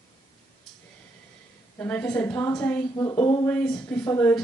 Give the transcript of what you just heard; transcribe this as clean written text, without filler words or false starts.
And like I said, Part A will always be followed.